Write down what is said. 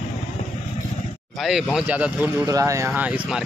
भाई बहुत ज़्यादा धूल उड़ रहा है यहाँ इस मार्केट।